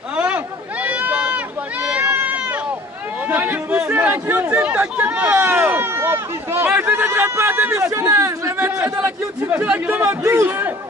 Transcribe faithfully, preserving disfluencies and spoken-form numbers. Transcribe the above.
Hein? On va les pousser à la guillotine, t'inquiète pas. Moi, je les aiderai pas à démissionner, je les mettrai dans la guillotine directement tous.